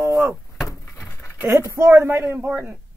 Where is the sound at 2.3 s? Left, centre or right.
Right.